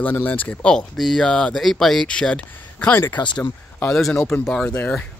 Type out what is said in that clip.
London landscape. Oh, the 8x8 shed, kind of custom. There's an open bar there.